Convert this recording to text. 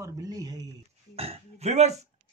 और बिल्ली है ये। व्यूअर्स।